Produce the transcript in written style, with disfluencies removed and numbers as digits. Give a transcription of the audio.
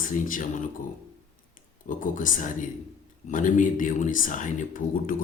ఆశ్రయించామనుకో, ఒక్కొక్కసారి మనమే దేవుని సహాయాన్ని పోగొట్టుకు.